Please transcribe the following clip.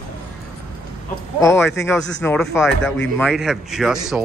Oh, I think I was just notified that we might have just sold.